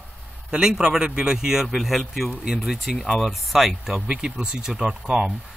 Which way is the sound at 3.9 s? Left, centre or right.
Centre.